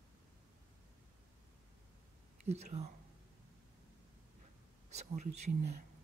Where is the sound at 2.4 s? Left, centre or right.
Right.